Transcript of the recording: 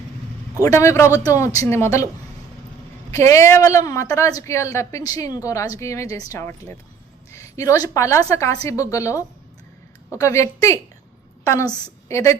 కూటమి ప్రభుత్వం వచ్చింది మొదలు కేవలం మత రాజకీయాలు తప్పించి ఇంకో రాజకీయమే చేసి చావట్లేదు. ఈరోజు పలాస కాశీబుగ్గలో ఒక వ్యక్తి తను ఏదైతే